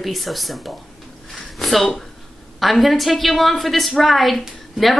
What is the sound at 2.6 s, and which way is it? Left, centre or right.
A woman's voice, centre.